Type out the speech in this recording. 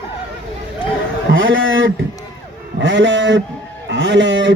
All out, all out, all out.